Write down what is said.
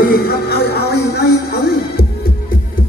อีกครับเอาอีกเอาอีกเอาอีก